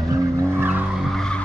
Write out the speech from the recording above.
(no speech)